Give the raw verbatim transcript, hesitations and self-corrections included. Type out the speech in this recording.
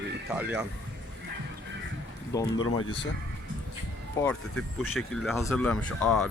İtalyan dondurmacısı. Portatif bu şekilde hazırlamış abi.